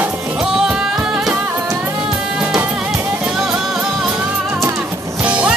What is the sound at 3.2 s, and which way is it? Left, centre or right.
Music, centre.